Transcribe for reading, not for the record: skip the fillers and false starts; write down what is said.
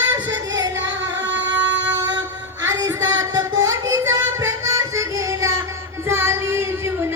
गेला आणि 7 कोटीचा प्रकाश गेला, झाली जीवन.